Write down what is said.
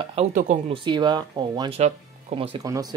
Autoconclusiva o one shot, como se conoce.